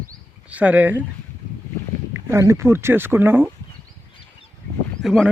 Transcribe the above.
సరే, అన్నీ పూర్తి చేసుకున్నాం. మనం.